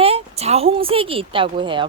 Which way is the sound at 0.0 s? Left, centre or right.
Right.